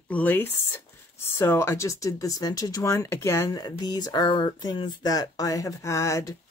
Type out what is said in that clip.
lace. So I just did this vintage one. Again, these are things that I have had.